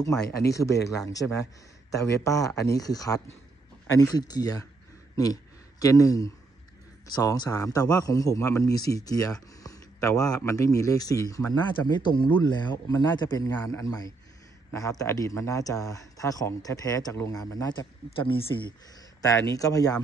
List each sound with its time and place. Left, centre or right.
0.0 s a man's voice: centre
2.2 s a man's voice: centre
18.9 s a sound: centre
19.5 s a man's voice: centre